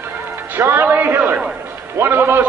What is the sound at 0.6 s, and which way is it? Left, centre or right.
Music, right.